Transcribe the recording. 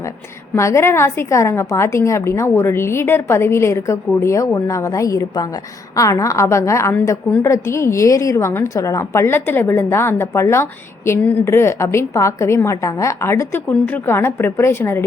மகர ராசிக்காரங்க பார்த்தீங்க அப்படின்னா ஒரு லீடர் பதவியில் இருக்கக்கூடிய ஒன்றாக தான் இருப்பாங்க. ஆனால் அவங்க அந்த குன்றத்தையும் ஏறிடுவாங்கன்னு சொல்லலாம். பள்ளத்தில் விழுந்தால் அந்த பள்ளம் என்று அப்படின்னு பார்க்கவே மாட்டாங்க. அடுத்து குன்றுக்கான ப்ரிப்பரேஷனை ரெடி.